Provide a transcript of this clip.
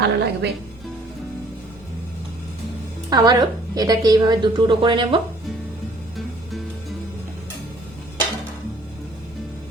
ভালো লাগবে। আবারও এটাকে এইভাবে দু টুকরো করে নেব।